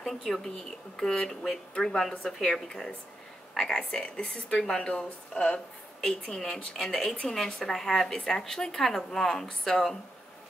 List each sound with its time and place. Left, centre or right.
0.0 s a woman's voice: centre